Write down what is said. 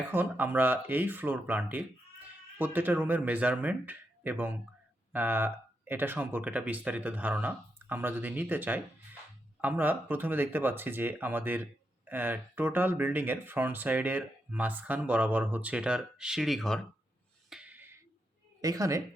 এখন আমরা এই ফ্লোর প্ল্যানটির প্রত্যেকটা রুমের মেজারমেন্ট এবং এটা সম্পর্কে একটা বিস্তারিত ধারণা আমরা যদি নিতে চাই, আমরা প্রথমে দেখতে পাচ্ছি যে আমাদের টোটাল বিল্ডিংয়ের ফ্রন্ট সাইডের মাঝখান বরাবর হচ্ছে এটার সিঁড়িঘর। এখানে।